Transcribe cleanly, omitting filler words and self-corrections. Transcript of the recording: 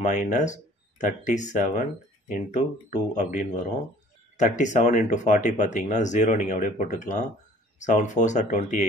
Minus 37 into 2 அப்படின்னு வரும். 37 into 40 பார்த்தீங்கன்னா 0 நீங்கள் அப்படியே போட்டுக்கலாம். 7 4 are 28.